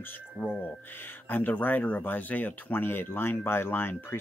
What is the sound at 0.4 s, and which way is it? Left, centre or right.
Speech, left.